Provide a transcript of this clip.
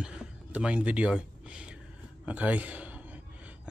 The main video. Okay.